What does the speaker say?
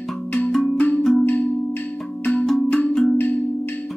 (no speech)